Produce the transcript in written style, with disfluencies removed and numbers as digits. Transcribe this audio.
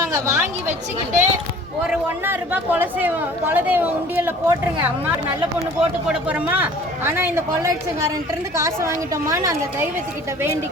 வாங்கி வச்சுக்கிட்டு ஒரு 1 ரூபாய் குலதெய்வம் உண்டியல்ல போட்டுருங்க. அம்மா நல்ல பொண்ணு போட்டு போட போறோமா, ஆனா இந்த கொள்ளடிச்சக்காரன்ட்டு இருந்து காசு வாங்கிட்டோமான்னு அந்த தெய்வத்துக்கிட்ட வேண்டி.